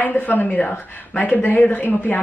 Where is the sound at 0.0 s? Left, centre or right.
Left.